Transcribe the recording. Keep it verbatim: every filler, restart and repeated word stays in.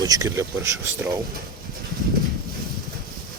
Бочки для перших страв.